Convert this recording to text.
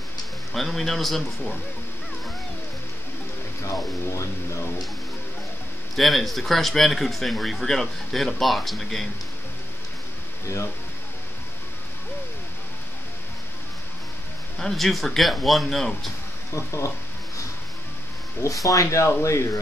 Why didn't we notice them before? I got one note. Damn it, it's the Crash Bandicoot thing where you forget to hit a box in the game. Yep. How did you forget one note? We'll find out later.